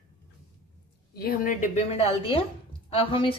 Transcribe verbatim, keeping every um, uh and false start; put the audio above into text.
ये हमने डिब्बे में डाल दिया। अब हम इसे